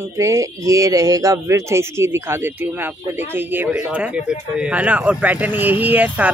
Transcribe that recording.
पे ये रहेगा विड्थ इसकी दिखा देती हूँ मैं आपको। देखिए ये विड्थ है, है ना, और पैटर्न यही है सारा।